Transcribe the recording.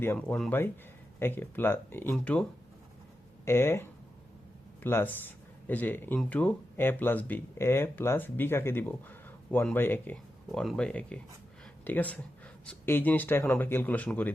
দিলাম one by A K plus into A plus, এই যে into A plus B, A plus B কাকে দিব? ওয়ান বাই একে, ওয়ান বাই একে, ঠিক আছে? এই জিনিসটা এখন আমরা ক্যালকুলেশন করি।